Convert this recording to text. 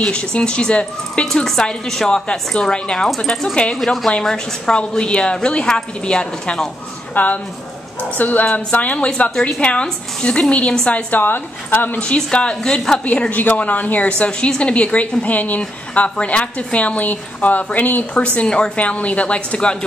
It seems she's a bit too excited to show off that skill right now, but that's okay. We don't blame her. She's probably really happy to be out of the kennel. Zion weighs about 30 pounds. She's a good medium-sized dog, and she's got good puppy energy going on here, so she's going to be a great companion for an active family, for any person or family that likes to go out and do